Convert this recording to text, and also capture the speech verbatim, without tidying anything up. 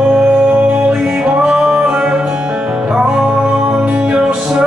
Holy water on your soul.